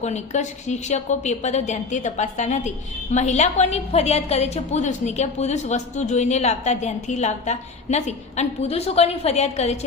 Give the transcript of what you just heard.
કે શિક્ષકો પેપરો ધ્યાનથી તપાસતા નથી. મહિલા કોની ફરિયાદ કરે છે? પુરુષની, કે પુરુષ વસ્તુ જોઈને લાવતા, ધ્યાનથી લાવતા નથી. અને પુરુષો કોની ફરિયાદ કરે છે?